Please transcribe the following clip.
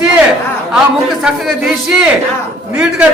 ఆ ముక్కు చక్కగా తీసి నీట్గా.